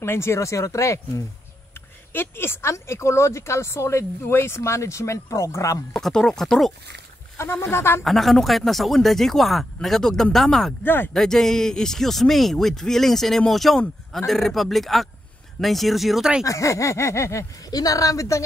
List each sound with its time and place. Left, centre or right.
0.0 s speech: left
1.7 s speech: left
5.9 s speech: centre
7.4 s speech: left
8.0 s a man's voice: centre
10.8 s speech: left
11.1 s a man's voice: centre
16.4 s speech: left
17.6 s speech: left